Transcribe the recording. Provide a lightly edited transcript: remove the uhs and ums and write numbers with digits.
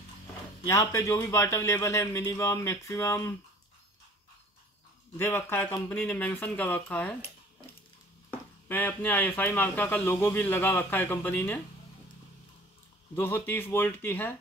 यहाँ पे जो भी वाटर लेवल है, मिनिमम मैक्सिमम दे रखा है, कंपनी ने मेंशन कर रखा है। मैं अपने ISI मार्का का लोगो भी लगा रखा है कंपनी ने। 230 वोल्ट की है।